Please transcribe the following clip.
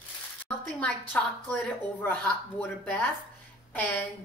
Melting my chocolate over a hot water bath and